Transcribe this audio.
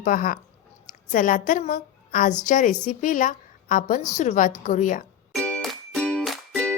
पहा. चला तर मग आजच्या रेसिपीला आपण सुरुवात करूया.